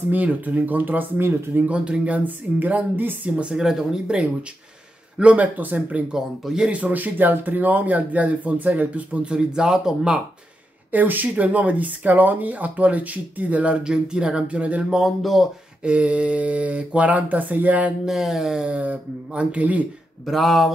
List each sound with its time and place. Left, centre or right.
0.1 s speech: right
1.6 s speech: right
3.3 s speech: right
3.5 s speech: centre
5.2 s speech: right
6.1 s speech: centre
6.7 s speech: right; by 10.2 s centre
10.9 s speech: right
13.8 s speech: centre
14.9 s speech: centre
15.8 s speech: right
18.0 s speech: centre
18.7 s speech: right
20.2 s speech: centre